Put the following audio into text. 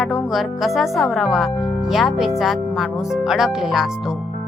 डोंगर कसा सावरावा या पेचात माणूस अडकलेला असतो.